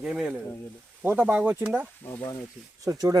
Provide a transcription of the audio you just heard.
ఏమీ లేదు. పూత బాగా వచ్చిందా? బాగానే వచ్చింది. సో చూడండి.